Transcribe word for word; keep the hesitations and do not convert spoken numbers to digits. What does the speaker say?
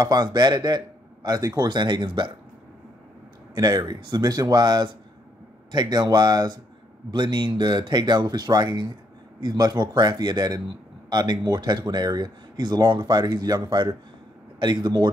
Fonn's bad at that. I think Cory Sandhagen's better in that area. Submission-wise, takedown-wise, blending the takedown with his striking, he's much more crafty at that and I think more technical in that area. He's a longer fighter. He's a younger fighter. I think he's the more